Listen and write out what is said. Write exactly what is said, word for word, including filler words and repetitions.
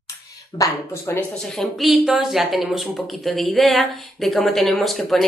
Vale, pues con estos ejemplitos ya tenemos un poquito de idea de cómo tenemos que poner.